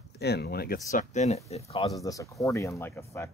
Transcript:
In. When it gets sucked in, it causes this accordion-like effect.